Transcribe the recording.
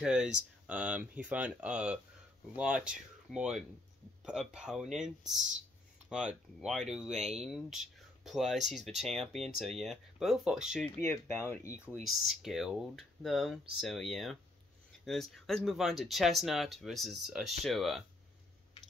Because he found a lot more opponents, a lot wider range. Plus, he's the champion, so yeah. Both should be about equally skilled, though, so yeah. Let's move on to Chestnut versus Ashura.